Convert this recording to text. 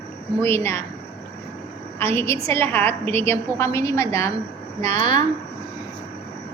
Umuwi na. Ang higit sa lahat, binigyan po kami ni Madam ng